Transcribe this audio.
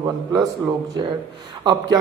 1 plus log z। अब क्या